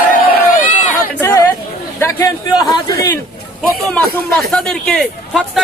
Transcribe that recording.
হচ্ছে। দেখেন প্রিয় হাজিরিন, কত মাসুম বাচ্চাদেরকে হত্যা।